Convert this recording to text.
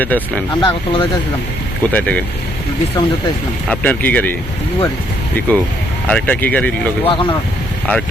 যেতে আসলেন? আমরা আগরতলা যাইতেছিলাম। কোথায় থেকে? বিশ্রাম যেতে আসলাম। আপনার কি গাড়ি? গাড়ি। ইকো। আরেকটা কি গাড়ির লোক? ওয়াগনার। আরেকটা।